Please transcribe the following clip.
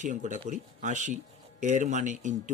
অঙ্কটা করি। 80 এর মানে ইন্টু।